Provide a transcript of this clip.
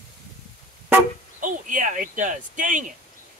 Oh, yeah, it does. Dang it.